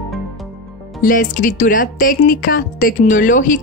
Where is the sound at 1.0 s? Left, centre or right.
Centre.